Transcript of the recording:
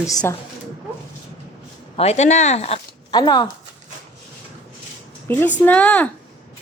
Bulsa. O, ito na. Ano? Bilis na.